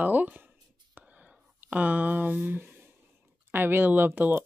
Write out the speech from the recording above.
I really love the look.